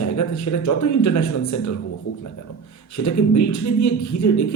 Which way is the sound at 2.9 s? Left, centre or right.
Left.